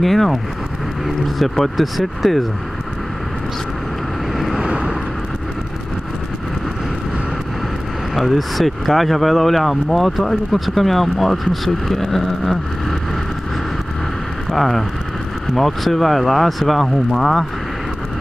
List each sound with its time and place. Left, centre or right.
0.0 s speech: centre
1.4 s speech: centre
4.3 s vehicle: centre
4.6 s vehicle: right
8.1 s speech: centre
14.5 s speech: centre